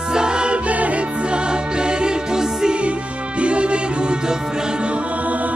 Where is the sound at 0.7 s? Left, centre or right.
Right; by 2.7 s centre.